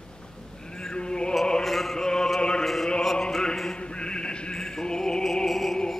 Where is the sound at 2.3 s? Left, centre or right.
Left.